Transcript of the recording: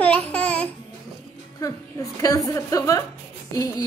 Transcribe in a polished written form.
Descansa, toma. Y